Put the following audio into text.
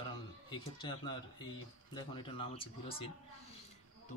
কারণ এই ক্ষেত্রে আপনার এই দেখুন, এটার নাম হচ্ছে ভিরোসিল। তো।